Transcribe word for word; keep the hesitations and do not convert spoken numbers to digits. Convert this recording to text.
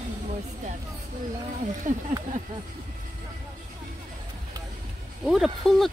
More steps. Oh, the pool.